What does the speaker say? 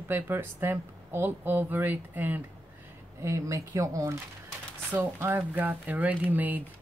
Paper, stamp all over it and make your own. So I've got a ready-made.